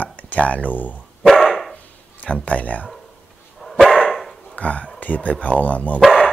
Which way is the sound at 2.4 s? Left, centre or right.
Left.